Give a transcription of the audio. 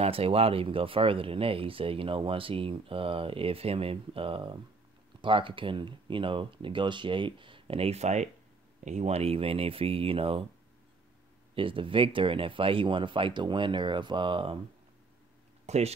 Deontay Wilder even go further than that. He said, you know, once he, if him and Parker can, you know, negotiate and they fight, and he want even if he, you know, is the victor in that fight, he want to fight the winner of Klitschko.